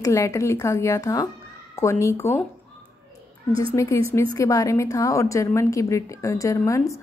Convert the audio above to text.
एक लेटर लिखा गया था कोनी को, जिसमें क्रिसमस के बारे में था और जर्मन।